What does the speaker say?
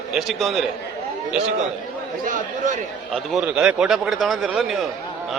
ಎಷ್ಟಕ್ಕೆ ತಗೊಂಡಿರಿ? ಎಷ್ಟಕ್ಕೆ ತಗೊಂಡಿರಿ? 13. ಅದೇ ಕೋಟೆ ಪಕಡಿ ತಗೊಂಡಿರಲ್ಲ ನೀವು?